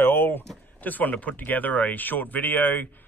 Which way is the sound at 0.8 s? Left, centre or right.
Left.